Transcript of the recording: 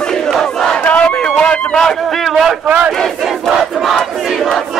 Tell me what democracy looks like. This is what democracy looks like.